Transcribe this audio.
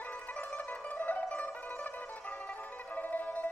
(no speech)